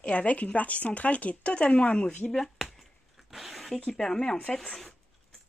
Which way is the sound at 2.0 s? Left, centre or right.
Centre.